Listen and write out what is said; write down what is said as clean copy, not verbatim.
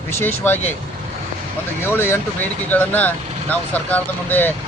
ವಿಶೇಷವಾಗಿ ಒಂದು 7-8 ಬೇಡಿಕೆಗಳನ್ನು ನಾವು ಸರ್ಕಾರದ ಮುಂದೆ.